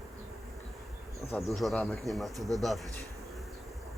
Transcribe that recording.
No, za dużo ramek nie ma co dodawać.